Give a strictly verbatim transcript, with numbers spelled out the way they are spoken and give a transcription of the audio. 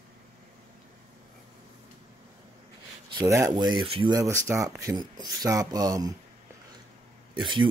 So that way, if you ever stop, can stop, um, if you